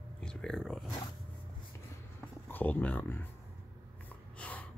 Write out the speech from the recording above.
He's very royal. Cold Mountain.